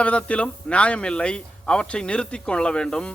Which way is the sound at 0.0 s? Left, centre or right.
Left.